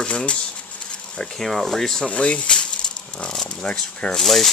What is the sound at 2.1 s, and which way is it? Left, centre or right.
Speech, left.